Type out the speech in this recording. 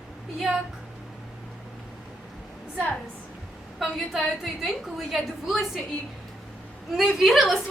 Як зараз. Пам'ятаю той день, коли я дивилася і не вірила.